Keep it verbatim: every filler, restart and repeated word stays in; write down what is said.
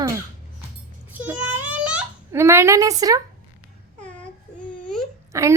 ನಿಮ್ಮ ಅಣ್ಣನ ಹೆಸರು? ಅಣ್ಣ.